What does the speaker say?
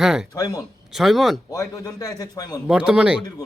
6 মণ। 6 মণ? Wait ওজনটা আছে 6 মণ বর্তমানে?